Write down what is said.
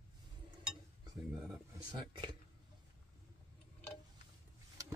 Clean that up in a sec.